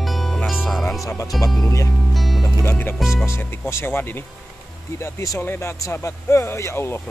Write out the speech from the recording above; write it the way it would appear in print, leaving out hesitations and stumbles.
Penasaran sahabat, coba turun ya. Mudah-mudahan tidak kosewad ini. Tidak tisoledat sahabat. Ya Allah.